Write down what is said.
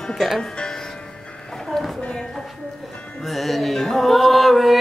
Okay. When you're